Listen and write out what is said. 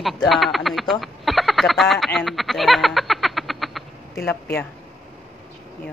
Ano ito? Gata and tilapia.